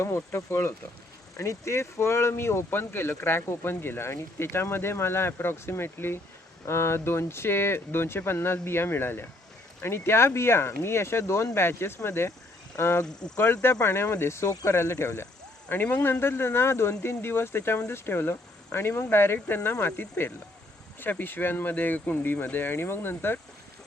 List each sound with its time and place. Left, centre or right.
0.0 s speech: left